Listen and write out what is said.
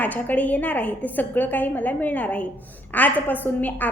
माझ्याकडे येणार आहे ते सगळं काही मला मिळणार आहे. आजपासून मी.